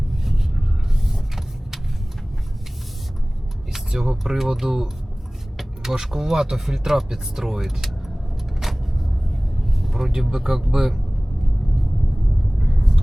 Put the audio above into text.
І з цього приводу важкувато фільтра підстроїть. Вроде бы как бы.